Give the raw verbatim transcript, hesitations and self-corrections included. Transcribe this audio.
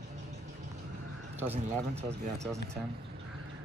twenty eleven, yeah, twenty ten.